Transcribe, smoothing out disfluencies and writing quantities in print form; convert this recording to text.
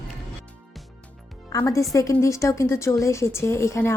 আমাদের সেকেন্ড ডিশটাও কিন্তু চলে এসেছে। এখানে।